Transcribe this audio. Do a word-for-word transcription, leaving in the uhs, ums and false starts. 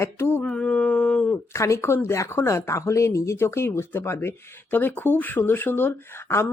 একটু খানিকক্ষণ দেখো না, তাহলে নিজে চোখেই বুঝতে পারবে। তবে খুব সুন্দর সুন্দর।